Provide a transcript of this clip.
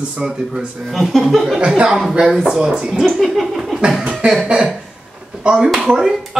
A salty person. I'm very salty. Are we recording?